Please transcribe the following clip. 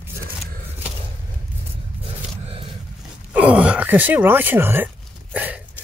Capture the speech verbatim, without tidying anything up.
Oh, I can see writing on it.